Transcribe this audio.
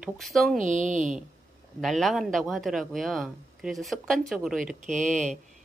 독성이 날아간다고 하더라고요. 그래서 습관적으로 이렇게.